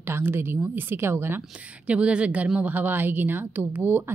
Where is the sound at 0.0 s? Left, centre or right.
Right.